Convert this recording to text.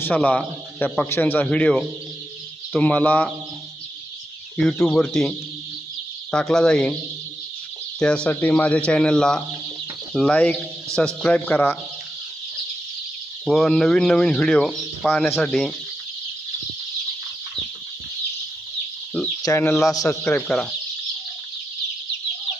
दिवसाला या पक्ष्यांचा व्हिडिओ तुम्हाला यूट्यूबवरती टाकला जाईल. त्यासाठी माझ्या चॅनलला लाईक, सबस्क्राईब करा व नवीन नवीन व्हिडिओ पाहण्यासाठी चॅनलला सबस्क्राईब करा.